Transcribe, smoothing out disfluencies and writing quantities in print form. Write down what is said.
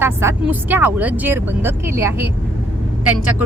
तासात मुसक्या आवळत जेरबंद केले आहे. त्यांच्याकडून.